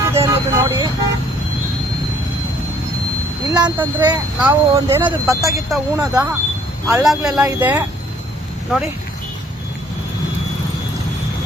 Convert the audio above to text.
ಇದೆ ಅನ್ನೋದು ನೋಡಿ. ಇಲ್ಲ ಅಂತಂದ್ರೆ ನಾವು ಒಂದೇನಾದ್ರು ಭತ್ತ ಗಿತ್ತ ಉಣೋದ, ಹಳ್ಳಾಗ್ಲೆಲ್ಲ ಇದೆ ನೋಡಿ.